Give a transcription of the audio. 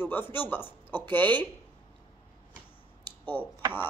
Ljubav, ljubav, okej? Opa.